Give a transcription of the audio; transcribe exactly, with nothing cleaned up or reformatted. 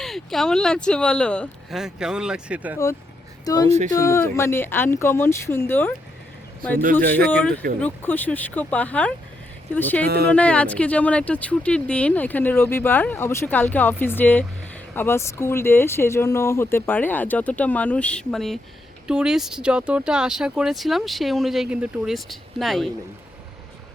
কেমন লাগছে বলো? হ্যাঁ, কেমন লাগছে এটা? অত্যন্ত মানে আনকমন সুন্দর, মানে সুন্দর জায়গা, ধূসর কিন্তু কেউ নেই। রুক্ষ শুষ্ক পাহাড়, কিন্তু সেই তুলনায় কোথাও কেউ আজকে যেমন একটা ছুটির দিন, এখানে রবিবার, অবশ্য কালকে অফিস ডে আবার স্কুল ডে, সেই জন্য হতে পারে। আর যতটা মানুষ মানে ট্যুরিস্ট যতটা আশা করেছিলাম সেই অনুযায়ী কিন্তু ট্যুরিস্ট নাই। কেউই নেই।